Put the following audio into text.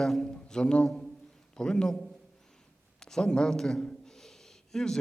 Зерно повинно завмерти і.